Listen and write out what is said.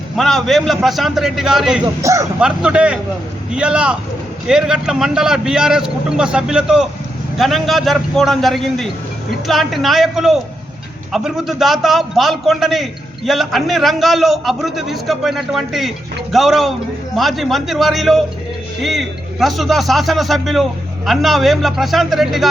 మన వేముల ప్రశాంత్ రెడ్డి గారి బర్త్డే ఇవాళ ఏర్గట్ల మండల బీఆర్ఎస్ కుటుంబ సభ్యులతో ఘనంగా జరుపుకోవడం జరిగింది. ఇట్లాంటి నాయకులు అభివృద్ధి దాత బాల్కొండని ఇలా అన్ని రంగాల్లో అభివృద్ధి తీసుకుపోయినటువంటి గౌరవ మాజీ మంత్రివర్యులు, ఈ ప్రస్తుత శాసనసభ్యులు అన్నా వేముల ప్రశాంత్ రెడ్డి గారు.